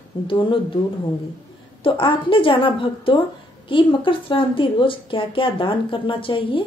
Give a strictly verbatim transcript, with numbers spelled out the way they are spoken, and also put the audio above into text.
दोनों दूर होंगे। तो आपने जाना भक्तों कि मकर संक्रांति रोज क्या क्या दान करना चाहिए।